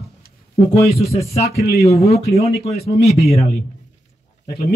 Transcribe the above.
U koji su se sakrili i uvukli oni koje smo mi birali. Dakle,